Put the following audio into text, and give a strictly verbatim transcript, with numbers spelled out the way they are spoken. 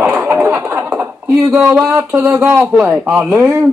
You go out to the golf lake. I do?